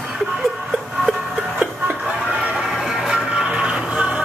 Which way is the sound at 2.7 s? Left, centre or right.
Centre.